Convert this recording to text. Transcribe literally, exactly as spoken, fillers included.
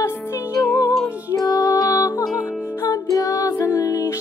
Я обязан лишь.